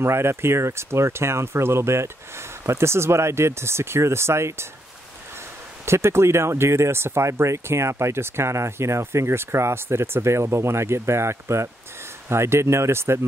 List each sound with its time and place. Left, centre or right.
0.0 s speech: right
5.9 s speech: right